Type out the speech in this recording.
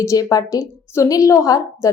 Vijay Patil, Sunil Lohar.